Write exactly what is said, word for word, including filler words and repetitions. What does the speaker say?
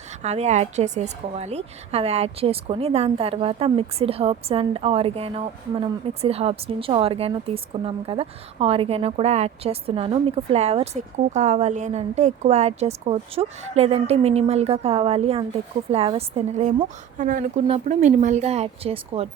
అవి యాడ్ చేసేసుకోవాలి. అవి యాడ్ చేసుకొని దాని తర్వాత mixed herbs and oregano, మనం మిక్స్డ్ హర్బ్స్ నుంచి ఆరిగానో తీసుకున్నాం కదా, ఆరిగానో కూడా యాడ్ చేస్తున్నాను. మీకు ఫ్లేవర్స్ ఎక్కువ కావాలి అని అంటే ఎక్కువ యాడ్ చేసుకోవచ్చు, లేదంటే మినిమల్గా కావాలి, అంత ఎక్కువ ఫ్లేవర్స్ తినలేము అని అనుకున్నప్పుడు మినిమల్గా యాడ్ చేసుకోవచ్చు.